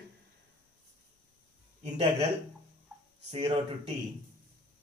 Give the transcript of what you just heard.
Integral 0 to t.